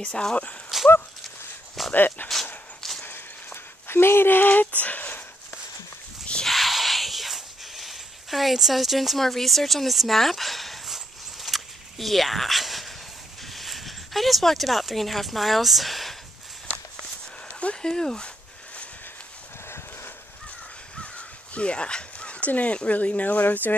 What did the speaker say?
Out. Woo! Love it. I made it! Yay! Alright, so I was doing some more research on this map. Yeah. I just walked about 3.5 miles. Woohoo! Yeah. Didn't really know what I was doing.